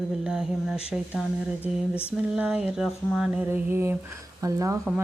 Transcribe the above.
பில்லாஹி மினஷ் ஷைத்தானிர் ரஜீம். பிஸ்மில்லாஹிர் ரஹ்மானிர் ரஹீம். அல்லாஹும்ம.